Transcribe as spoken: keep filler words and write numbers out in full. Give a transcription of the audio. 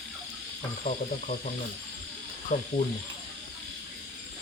ຄັນເຂົ້າກໍຕ້ອງເຂົ້າຊ່ອງນັ້ນ ຊ່ອງປູນ.